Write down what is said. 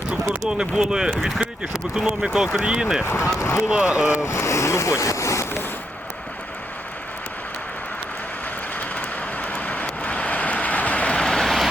Щоб кордони були відкриті, щоб економіка України була в роботі.